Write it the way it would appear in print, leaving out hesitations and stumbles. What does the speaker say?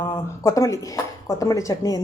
கொத்தமல்லி சட்னி.